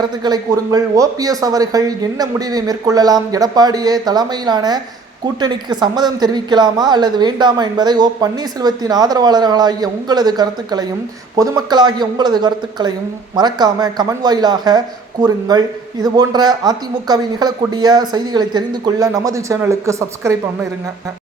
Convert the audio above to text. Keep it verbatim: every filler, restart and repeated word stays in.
கருத்துக்களை கூறுங்கள். ஓபிஎஸ் அவர்கள் என்ன முடிவை மேற்கொள்ளலாம்? எடப்பாடியே தலைமையிலான கூட்டணிக்கு சம்மதம் தெரிவிக்கலாமா அல்லது வேண்டாமா என்பதை ஓ பன்னீர்செல்வத்தின் ஆதரவாளர்களாகிய உங்களது கருத்துக்களையும் பொதுமக்களாகிய உங்களது கருத்துக்களையும் மறக்காம கமெண்ட் வாயிலாக கூறுங்கள். இதுபோன்ற அதிமுகவில் நிகழக்கூடிய செய்திகளை தெரிந்து கொள்ள நமது சேனலுக்கு சப்ஸ்கிரைப் பண்ண இருங்க.